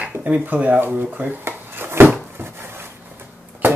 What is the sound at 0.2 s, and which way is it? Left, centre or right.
Speech, right.